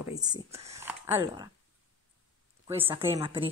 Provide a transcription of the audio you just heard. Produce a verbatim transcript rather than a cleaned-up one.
Pezzi. Allora, questa crema per i